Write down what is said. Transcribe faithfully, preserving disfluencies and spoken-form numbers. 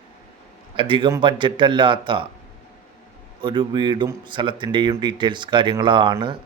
അധികം ബഡ്ജറ്റല്ലാത്ത ഒരു വീടും സ്ഥലത്തിന്റെയും ഡീറ്റെയിൽസ് കാര്യങ്ങളാണ്.